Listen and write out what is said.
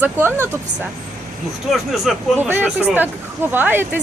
Законно тут все? Ну хто ж незаконно щось Бо ви якось робить? Так ховаєтесь.